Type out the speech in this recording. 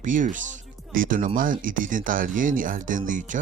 Pierce. Dito naman, idinetalye ni Alden Richards.